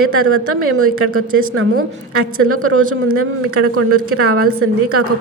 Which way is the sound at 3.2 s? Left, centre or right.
Right.